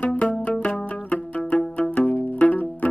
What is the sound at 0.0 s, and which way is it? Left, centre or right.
Music, left.